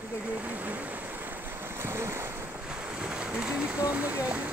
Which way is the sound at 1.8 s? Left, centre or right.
Right.